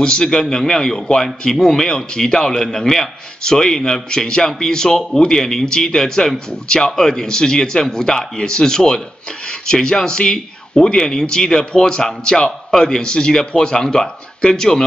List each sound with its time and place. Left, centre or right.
0.0 s a man's voice: centre